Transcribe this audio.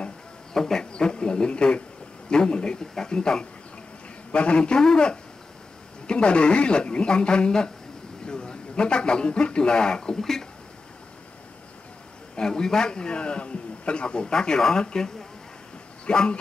Tốt đẹp, rất là linh thiêng nếu mình lấy tất cả tín tâm. Và thần chú đó, chúng ta để ý là những âm thanh đó nó tác động rất là khủng khiếp. Quý bác Tân học Bồ Tát nghe rõ hết chứ. Cái âm.